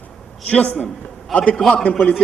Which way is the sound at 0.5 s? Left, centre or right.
Left.